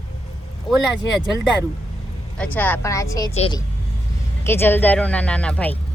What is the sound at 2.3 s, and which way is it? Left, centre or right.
A woman's voice, centre.